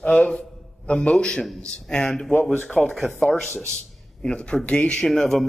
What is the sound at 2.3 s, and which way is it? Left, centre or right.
Speech, left.